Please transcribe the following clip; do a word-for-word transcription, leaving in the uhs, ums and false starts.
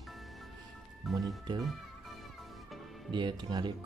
Monitor dia tengah record.